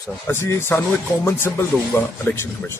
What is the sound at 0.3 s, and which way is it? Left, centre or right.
Speech, left.